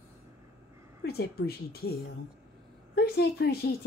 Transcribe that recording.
Where's that bushy tail? Where's that bushy tail?